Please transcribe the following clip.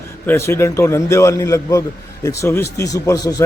પ્રેસિડેન્ટો નંદેવાલની લગભગ 120-30 ઉપર સોસાયટી.